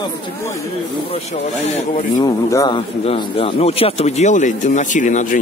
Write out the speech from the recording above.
Тепло и возвращал. О чем вы говорите? Ну, да. Ну, часто вы делали насилие над женщиной?